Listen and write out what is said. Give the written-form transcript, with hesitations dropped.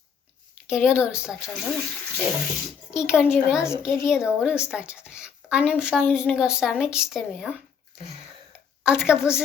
Geriye doğru ıslatacağız, değil mi? Evet. İlk önce biraz geriye doğru ıslatacağız. Annem şu an yüzünü göstermek istemiyor. At kafası.